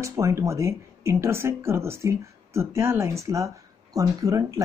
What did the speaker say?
पॉईंटमध्ये intersect करत असतील, तर त्या लाईन्सला कॉन्क्युरंट.